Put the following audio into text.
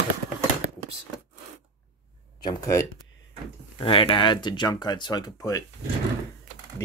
Oops. Jump cut. Alright, I had to jump cut so I could put